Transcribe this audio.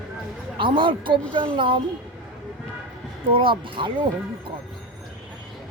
আমার কবিতার নাম তোরা ভালো হবি কবে।